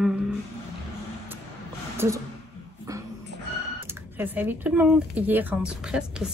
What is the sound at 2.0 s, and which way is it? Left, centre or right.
Speech, centre.